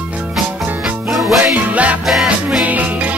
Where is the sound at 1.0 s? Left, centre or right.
Centre.